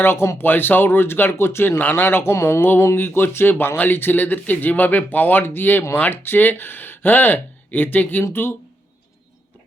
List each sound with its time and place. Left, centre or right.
0.0 s speech: left